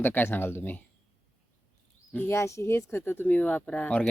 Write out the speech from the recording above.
तर काय सांगाल तुम्ही? ही अशी हेच खतं तुम्ही वापरा. ऑर्गॅनिक.